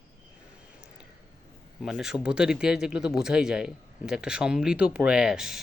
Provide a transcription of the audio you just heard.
মানে সভ্যতার ইতিহাস দেখলে তো বোঝাই যায় যে একটা সম্মিলিত প্রয়াস।